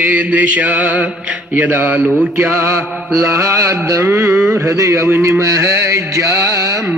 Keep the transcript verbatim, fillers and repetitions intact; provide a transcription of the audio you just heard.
दृशा यदा लोक्या लादं हृदयवनिमज्जा।